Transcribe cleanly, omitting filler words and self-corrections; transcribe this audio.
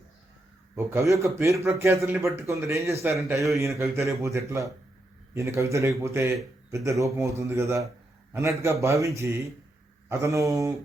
ఒక కవి యొక్క పేరు ప్రఖ్యాతుల్ని బట్టి కొందరు ఏం చేస్తారంటే, అయ్యో ఈయన కవిత లేకపోతే ఎట్లా, ఈయన కవిత లేకపోతే పెద్ద లోపం అవుతుంది కదా అన్నట్టుగా భావించి అతను.